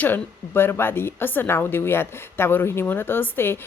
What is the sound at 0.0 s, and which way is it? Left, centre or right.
A woman's voice, left.